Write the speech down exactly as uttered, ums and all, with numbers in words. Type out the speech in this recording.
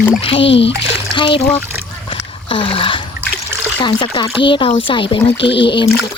ให้ให้พวก เอ่อ สารสกัดที่เราใส่ไปเมื่อกี้ อี เอ็ม กับ